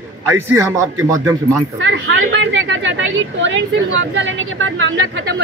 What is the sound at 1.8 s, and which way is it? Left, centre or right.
A woman's voice, right.